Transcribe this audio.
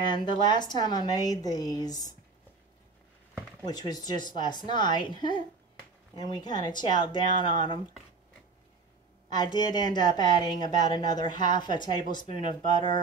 And the last time I made these, which was just last night, and we kind of chowed down on them, I did end up adding about another half a tablespoon of butter